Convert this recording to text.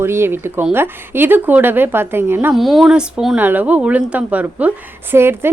பொரிய விட்டுக்கோங்க. இது கூடவே பார்த்தீங்கன்னா 3 ஸ்பூன் அளவு உளுத்தம் பருப்பு சேர்த்து.